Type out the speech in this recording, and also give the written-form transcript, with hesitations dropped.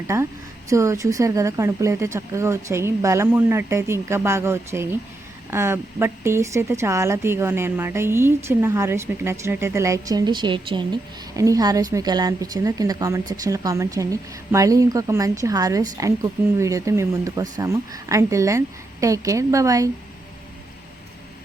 So చూసారు కదా, కణుపులు అయితే చక్కగా వచ్చాయి. బలం ఉన్నట్టయితే ఇంకా బాగా వచ్చాయి. బట్ టేస్ట్ అయితే చాలా తీయగా ఉన్నాయి అనమాట. ఈ చిన్న హార్వెస్ట్ మీకు నచ్చినట్టయితే లైక్ చేయండి, షేర్ చేయండి. అండ్ ఈ హార్వెస్ట్ మీకు ఎలా అనిపించిందో కింద కామెంట్ సెక్షన్లో కామెంట్ చేయండి. మళ్ళీ ఇంకొక మంచి harvest and cooking వీడియోతో మేము ముందుకు వస్తాము. Until then, take care, bye.